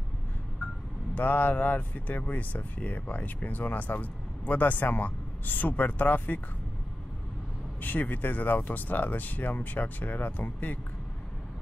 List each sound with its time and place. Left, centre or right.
1.1 s speech: left
7.8 s speech: left